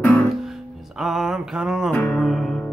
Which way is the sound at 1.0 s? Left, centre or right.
Centre.